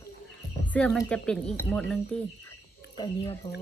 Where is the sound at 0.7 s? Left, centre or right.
Centre.